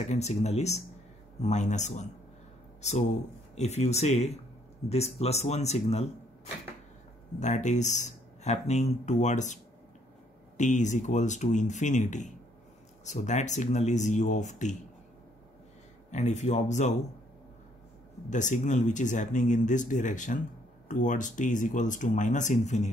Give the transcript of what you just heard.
Second signal is minus 1. So if you say this plus 1 signal that is happening towards t is equals to infinity, so that signal is u of t. And if you observe the signal which is happening in this direction towards t is equals to minus infinity,